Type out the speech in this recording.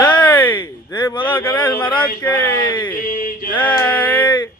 జై జై బోలో గణేష్ మహారాజ్ కి జై.